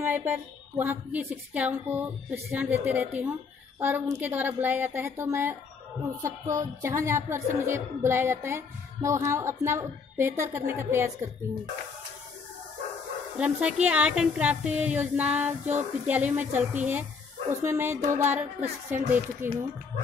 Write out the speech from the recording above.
समय पर वहाँ की शिक्षिकाओं को प्रशिक्षण देते रहती हूँ और उनके द्वारा बुलाया जाता है तो मैं उन सबको जहाँ जहाँ पर से मुझे बुलाया जाता है मैं वहाँ अपना बेहतर करने का प्रयास करती हूँ। रमसा की art and craft योजना जो विद्यालय में चलती है उसमें मैं 2 बार प्रशिक्षण दे चुकी हूँ।